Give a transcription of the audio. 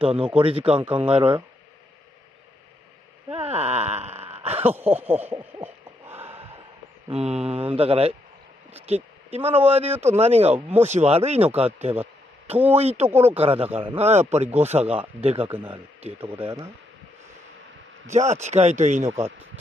とは残り時間考えろよ。ああ、だから、今の場合で言うと何がもし悪いのかって言えば、遠いところからだからな、やっぱり誤差がでかくなるっていうところだよな。じゃあ近いといいのか。